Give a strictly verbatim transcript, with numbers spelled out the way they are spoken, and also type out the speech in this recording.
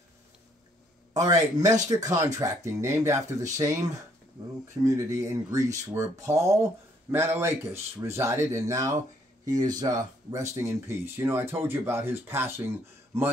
All right, Mester Contracting, named after the same little community in Greece where Paul Manolakis resided, and now he is uh, resting in peace. You know, I told you about his passing months.